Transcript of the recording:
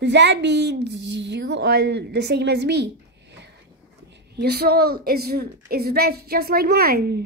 That means you are the same as me. Your soul is red just like mine.